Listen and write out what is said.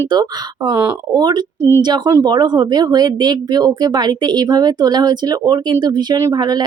তো ওর যখন বড় হবে, হয়ে দেখবে ওকে বাড়িতে এইভাবে তোলা হয়েছিল, ওর কিন্তু ভীষণই ভালো লাগে।